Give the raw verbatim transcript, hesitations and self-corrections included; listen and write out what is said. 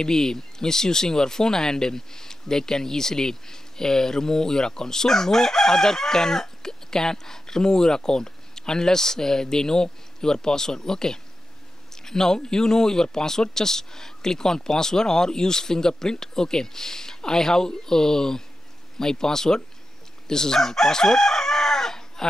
Be misusing your phone and um, they can easily uh, remove your account. So no other can can remove your account unless uh, they know your password. Okay, now you know your password, just click on password or use fingerprint. Okay, I have uh, my password. This is my password.